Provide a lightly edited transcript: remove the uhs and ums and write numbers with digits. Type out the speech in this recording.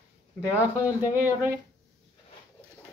Debajo del DVR.